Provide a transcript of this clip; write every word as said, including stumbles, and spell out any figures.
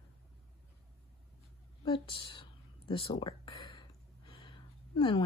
But this will work. And then